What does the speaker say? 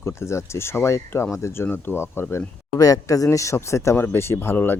করতে যাচ্ছি। সবাই একটু আমাদের জন্য দোয়া করবেন। তবে একটা জিনিস সবচাইতে আমার বেশি ভালো লাগে।